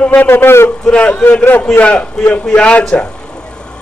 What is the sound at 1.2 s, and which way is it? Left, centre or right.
Speech, left.